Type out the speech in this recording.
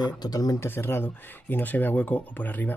Totalmente cerrado y no se vea hueco o por arriba.